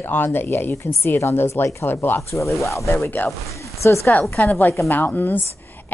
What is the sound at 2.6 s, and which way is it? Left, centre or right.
Speech, left.